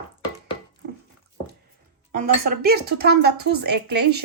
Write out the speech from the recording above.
Ondan sonra bir tutam da tuz ekleyin.